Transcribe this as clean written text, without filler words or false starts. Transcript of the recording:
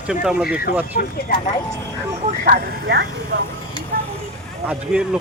সিস্টেমটা আমরা দেখতে পাচ্ছি। আজকে।